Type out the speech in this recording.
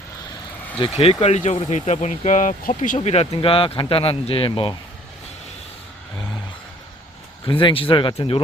이제 계획관리적으로 되어 있다 보니까 커피숍이라든가 간단한 이제 뭐 근생시설 같은 요런.